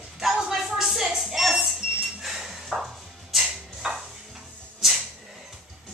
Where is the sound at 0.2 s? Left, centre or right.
Centre.